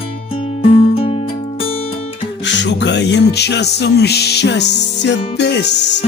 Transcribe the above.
Шукаєм часом щастя десь.